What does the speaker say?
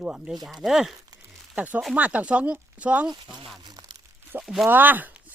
รวมเด้อจ้าเด้อ ตักสองมาตักสอง สอง สองบาทพี่น้อง บ่